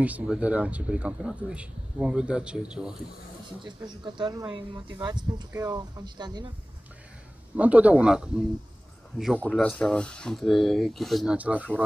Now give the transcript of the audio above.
În vederea începerii campionatului și vom vedea ce va fi. Simțiți pe jucători mai motivați pentru că e o concitadină? Întotdeauna jocurile astea între echipe din același oraș.